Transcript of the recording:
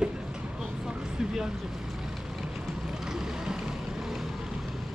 90'lı Sübyancı.